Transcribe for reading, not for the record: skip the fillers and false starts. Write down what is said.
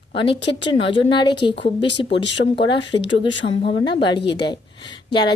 অনেক ক্ষেত্রে নজর না রেখেই খুব বেশি পরিশ্রম করা হৃদরোগের সম্ভাবনা বাড়িয়ে দেয়। যারা